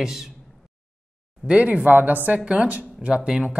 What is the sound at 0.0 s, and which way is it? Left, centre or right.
Speech, centre.